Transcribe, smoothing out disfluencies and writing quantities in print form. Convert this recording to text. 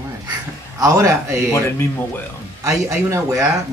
Ahora, Por el mismo weón. Hay una weá.